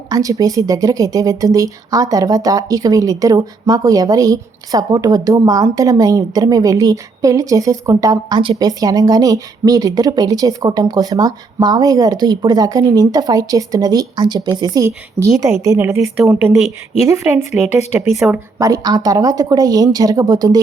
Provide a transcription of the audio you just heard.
అని చెప్పేసి దగ్గరకైతే వెళ్తుంది. ఆ తర్వాత ఇక వీళ్ళిద్దరూ మాకు ఎవరి సపోర్ట్ వద్దు, మా అంతలో మేము ఇద్దరమే వెళ్ళి పెళ్లి చేసేసుకుంటాం అని చెప్పేసి అనగానే, మీరిద్దరూ పెళ్లి చేసుకోవటం కోసమా మావయ్య గారితో ఇప్పుడు దాకా నేను ఇంత ఫైట్ చేస్తున్నది అని చెప్పేసి గీత అయితే నిలదీస్తూ ఉంటుంది. ఇది friends latest episode. మరి ఆ తర్వాత కూడా ఏం జరగబోతుంది?